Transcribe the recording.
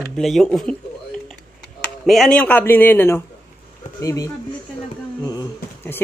Yung una. May ano yung kable na yun, ano? Baby. Kable talagang. Kasi